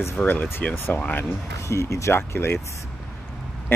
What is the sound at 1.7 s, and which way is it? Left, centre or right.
Speech, left.